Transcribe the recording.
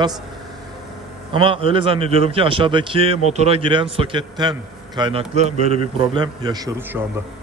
Ama öyle zannediyorum ki aşağıdaki motora giren soketten kaynaklı böyle bir problem yaşıyoruz şu anda.